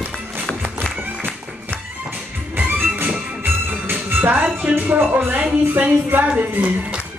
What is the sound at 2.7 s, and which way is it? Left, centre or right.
Music, right.